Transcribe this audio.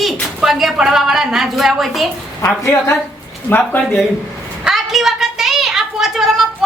પગે પડવા વાળા ના જોયા હોય તે. આટલી વખત માફ કરી દે એમ. આટલી વખત નહીં, આ 5 વર્ષમાં.